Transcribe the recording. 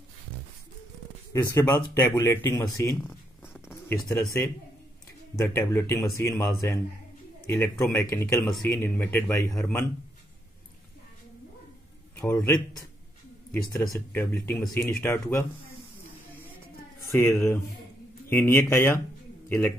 इसके बाद tabulating machine, इस तरह से the tabulating machine was an electromechanical machine invented by Herman Hollerith. इस तरह से tabulating machine start हुआ। फिर इनिएक आया।